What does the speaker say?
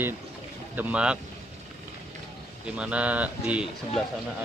Demak, di mana di sebelah sana.